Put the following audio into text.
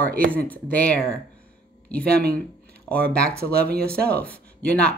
Or isn't there. You feel me? Or back to loving yourself. You're not.